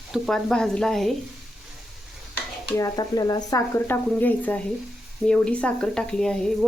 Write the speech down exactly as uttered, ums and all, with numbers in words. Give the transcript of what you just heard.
तुपात भाजला आहे. यात आपल्याला साखर टाकून घ्यायचं आहे. मी एवढी साखर टाकली आहे.